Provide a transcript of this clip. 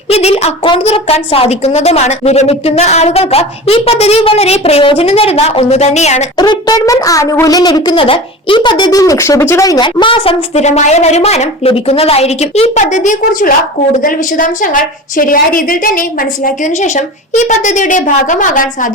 ഇതിൽ അക്കൗണ്ട് തുറക്കാൻ സാധിക്കുന്നതുമാണ്. വിരമിക്കുന്ന ആളുകൾക്ക് ഈ പദ്ധതി വളരെ പ്രയോജനം തരുന്ന ഒന്ന് തന്നെയാണ്. റിട്ടയർമെന്റ് ആനുകൂല്യം ലഭിക്കുന്നത് ഈ പദ്ധതിയിൽ നിക്ഷേപിച്ചു കഴിഞ്ഞാൽ മാസം സ്ഥിരമായ വരുമാനം ലഭിക്കുന്നതായിരിക്കും. ഈ പദ്ധതിയെക്കുറിച്ചുള്ള കൂടുതൽ വിശദാംശങ്ങൾ ശരിയായ രീതിയിൽ തന്നെ മനസ്സിലാക്കിയതിനു ശേഷം ഈ പദ്ധതിയുടെ ഭാഗമാകാൻ സാധിക്കും.